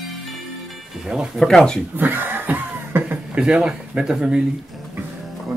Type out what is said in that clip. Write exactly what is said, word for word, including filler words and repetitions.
Gezellig. Vakantie. Gezellig met de familie.